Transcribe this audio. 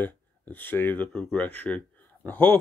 And see the progression. And